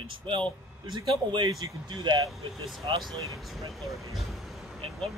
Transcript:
Well, there's a couple ways you can do that with this oscillating sprinkler here. And one